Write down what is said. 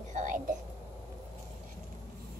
Hood.